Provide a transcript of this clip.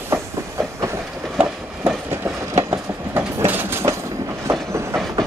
(no speech)